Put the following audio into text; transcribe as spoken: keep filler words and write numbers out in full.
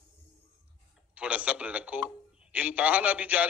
थोड़ा सब्र रखो, इम्तिहान अभी जारी।